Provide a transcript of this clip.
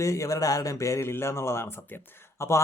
ഇവരുടെ ആരുടെയും പേരിലില്ല എന്നുള്ളതാണ് സത്യം. അപ്പോൾ.